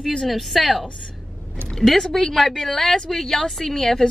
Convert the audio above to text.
Confusing themselves. This week might be the last week y'all see me at